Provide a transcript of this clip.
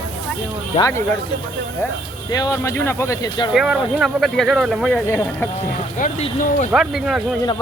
જાજી ગરદી હે. તહેવારમાં જૂના પગથિયા ચડવા. તહેવારમાં જૂના પગથિયા ચડો એટલે મજા જ આવે. ગળદી જ ન હોય. ગરદી જ ન જૂના.